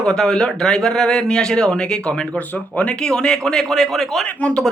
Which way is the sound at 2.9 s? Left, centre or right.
Centre.